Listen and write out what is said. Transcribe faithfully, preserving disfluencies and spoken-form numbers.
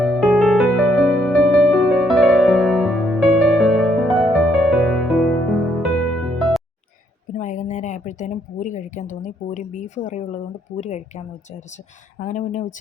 പിന്നെ വൈകുന്നേരം ആയപ്പോഴത്തേനും പൂരി കഴിക്കാൻ തോന്നി. പൂരി ബീഫ് കറി ഉള്ളതുകൊണ്ട് പൂരി കഴിക്കാമെന്ന് വിചാരിച്ചു. അങ്ങനെ പിന്നെ ഉച്ച.